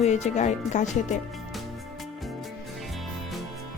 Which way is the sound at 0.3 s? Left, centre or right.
Left.